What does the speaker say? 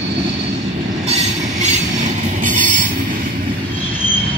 (no speech)